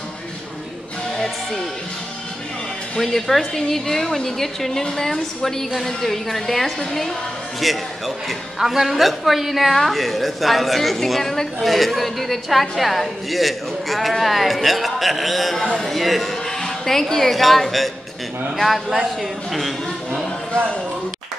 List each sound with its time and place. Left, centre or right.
1.1 s music: centre
3.0 s a woman's voice: centre
15.6 s speech: left
15.9 s speech: centre
16.5 s a sound: centre
17.1 s a woman's voice: centre
19.0 s a man's voice: centre